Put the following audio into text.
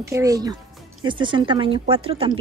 Qué bello. Este es en tamaño 4 también.